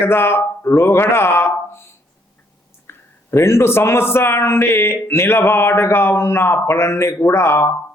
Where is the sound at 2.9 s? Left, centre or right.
Left.